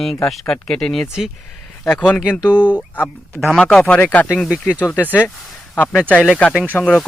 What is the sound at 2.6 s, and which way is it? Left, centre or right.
Speech, left.